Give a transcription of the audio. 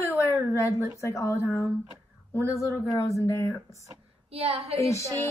Who wears red lipstick all the time? One of those little girls in dance. Yeah, who is she?